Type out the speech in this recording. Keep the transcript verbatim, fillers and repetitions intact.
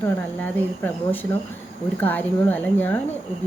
അല്ലാതെ ഇത് പ്രമോഷനോ ഒരു കാര്യങ്ങളോ അല്ല. ഞാൻ.